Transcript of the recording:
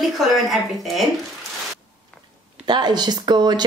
Colour and everything. That is just gorgeous.